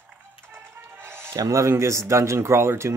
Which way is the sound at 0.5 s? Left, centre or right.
Right.